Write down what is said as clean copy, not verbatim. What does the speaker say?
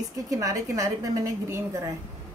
इसके किनारे किनारे पे मैंने ग्रीन करा है।